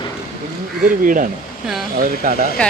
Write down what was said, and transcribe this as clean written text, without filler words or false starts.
ഇതൊരു വീടാണ്, അതൊരു കട.